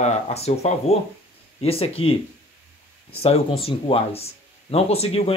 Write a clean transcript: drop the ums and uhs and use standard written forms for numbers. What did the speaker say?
A seu favor. Esse aqui saiu com 5 ais. Não conseguiu ganhar.